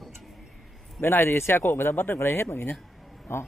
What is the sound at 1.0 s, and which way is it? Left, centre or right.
Speech, left.